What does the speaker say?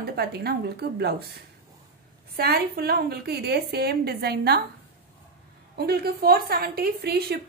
வந்து பார்த்தீங்கன்னா உங்களுக்கு பிளவுஸ். Saree ஃபுல்லாக உங்களுக்கு இதே சேம் டிசைன் தான். உங்களுக்கு 470 ஃப்ரீ ஷிப்பிங்.